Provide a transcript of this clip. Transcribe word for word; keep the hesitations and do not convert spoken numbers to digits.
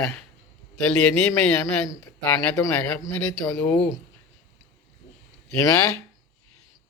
แต่เหรียญนี้ไม่ไม่ต่างกันตรงไหนครับ ไม่ได้เจาะรู เห็นไหม